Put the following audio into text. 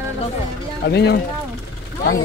Al niño.